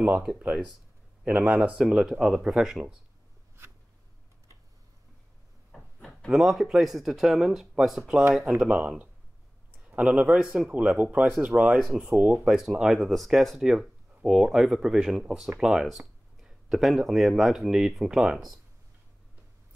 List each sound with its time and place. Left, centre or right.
0.3 s speech: centre
5.7 s a sound: centre
6.3 s speech: centre
8.5 s speech: centre
10.4 s speech: centre
10.7 s speech: right
12.5 s speech: centre